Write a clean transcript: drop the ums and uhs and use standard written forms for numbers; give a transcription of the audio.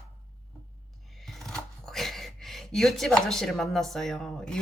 이웃집 아저씨를 만났어요.